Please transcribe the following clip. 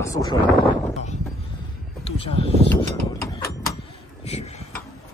宿舍楼啊，度假宿舍楼里面是。